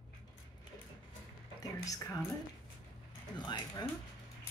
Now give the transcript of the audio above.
There's Comet and Lyra.